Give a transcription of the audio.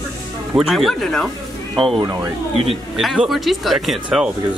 What'd you get? I wouldn't know. Oh, no, wait. You didn't. I got 4 cheese curds. I can't tell because